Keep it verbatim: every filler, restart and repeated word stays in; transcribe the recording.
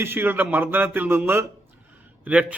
വിദേശികളുടെ മർദ്ദനത്തിൽ നിന്ന് രക്ഷ.